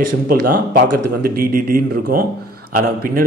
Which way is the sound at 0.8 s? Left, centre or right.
Right.